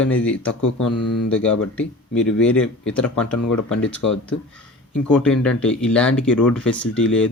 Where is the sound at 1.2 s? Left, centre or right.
Centre.